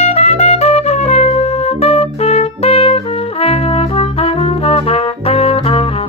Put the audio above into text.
(no speech)